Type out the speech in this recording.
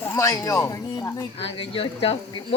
Mai yo.